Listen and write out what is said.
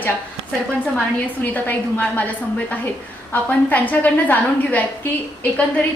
सरपंच माननीय सुनीताताई धुमाळ माझ्या समवेत आहेत. आपण त्यांच्याकडनं जाणून घेऊयात की एकंदरीत.